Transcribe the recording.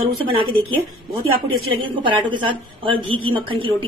जरूर से बना के देखिए, बहुत ही आपको टेस्टी लगेगी। इनको पराठों के साथ और घी की मक्खन की रोटी।